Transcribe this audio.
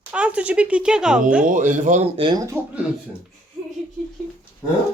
Altıcı bir pike kaldı. Oo Elif Hanım ev mi topluyorsun sen? Ha?